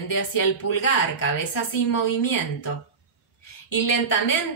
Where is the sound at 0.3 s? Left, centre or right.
Left.